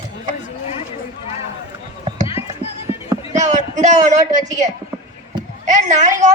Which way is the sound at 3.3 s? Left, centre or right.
Right.